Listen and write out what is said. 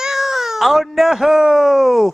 Oh no!